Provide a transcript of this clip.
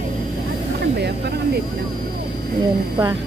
Ano ba yan? Parang ang liit lang. Yun pa.